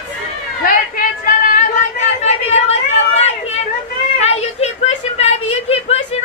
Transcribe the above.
Good pitch, Nana. I like that, baby. I like that a lot, kid. Hey, you keep pushing, baby. You keep pushing.